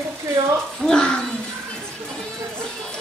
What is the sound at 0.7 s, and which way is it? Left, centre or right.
Speech, centre.